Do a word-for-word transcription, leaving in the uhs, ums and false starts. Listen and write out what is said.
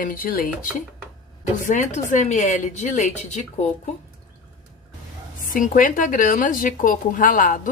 De leite, duzentos mililitros de leite de coco, cinquenta gramas de coco ralado.